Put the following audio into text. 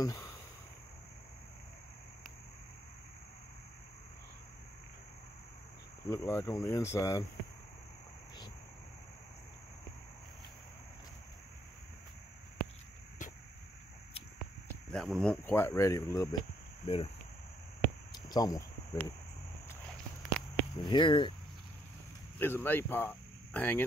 Look like on the inside. That one won't quite ready, but a little bit bitter. It's almost ready. And here is a maypop hanging.